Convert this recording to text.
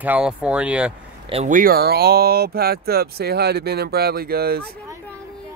California, and we are all packed up. Say hi to Ben and Bradley, guys. Hi, Ben and Bradley.